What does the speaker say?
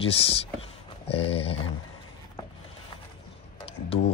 Do